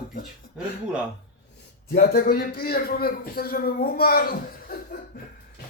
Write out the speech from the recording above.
Kupić. Red Bulla. Ja tego nie piję, człowieku, chcesz, żebym umarł.